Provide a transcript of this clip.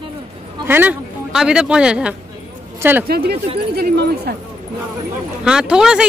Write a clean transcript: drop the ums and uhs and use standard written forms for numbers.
है ना, अभी तो पहुंचा था। चलो जल्दी तो क्यों नहीं चली मामा के साथ? हाँ थोड़ा सा।